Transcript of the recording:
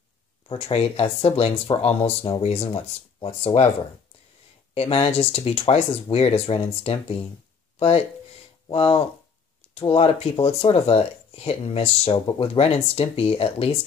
portrayed as siblings for almost no reason whatsoever. It manages to be twice as weird as Ren and Stimpy, but, well, to a lot of people it's sort of a hit and miss show, but with Ren and Stimpy, at least